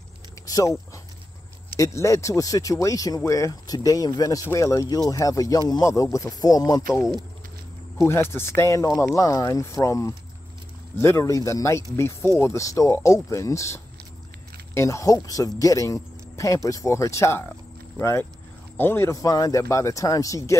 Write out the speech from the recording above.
So it led to a situation where today in Venezuela, you'll have a young mother with a 4-month-old who has to stand on a line from literally the night before the store opens in hopes of getting Pampers for her child, right? Only to find that by the time she gets